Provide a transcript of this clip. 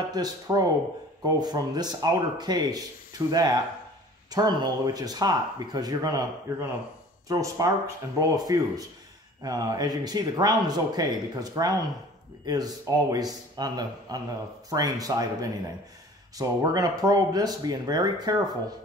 Let this probe go from this outer case to that terminal, which is hot, because you're gonna throw sparks and blow a fuse. As you can see, the ground is okay because ground is always on the frame side of anything. So we're gonna probe this, being very careful.